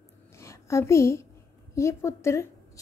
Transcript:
अभी ये पुत्र।